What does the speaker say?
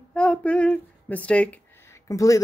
Happy mistake. Completely.